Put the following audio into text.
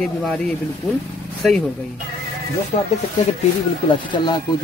ये बीमारी बिल्कुल सही हो गई। दोस्तों आप देख सकते हैं कि टीवी बिल्कुल अच्छा चल रहा है, कोई।